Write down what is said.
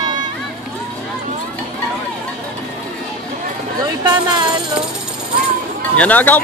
Ils ont eu pas mal. Il y en a encore.